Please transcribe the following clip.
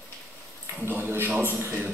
Und auch ihre Chancen kreiert.